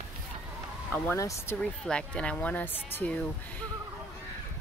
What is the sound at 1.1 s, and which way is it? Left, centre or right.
Speech, left.